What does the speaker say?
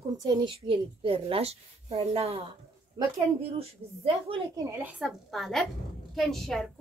لكم ثاني شوية ال perlage، رانا ما كنديروش بزاف ولكن على حساب الطلب كنشاركوا.